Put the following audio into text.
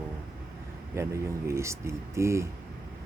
Yan yung USDT.